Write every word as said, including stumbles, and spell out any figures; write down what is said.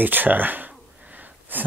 Later.